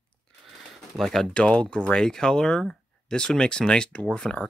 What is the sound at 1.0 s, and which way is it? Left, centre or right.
Speech, centre.